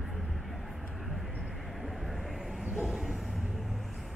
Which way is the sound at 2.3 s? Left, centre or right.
Centre.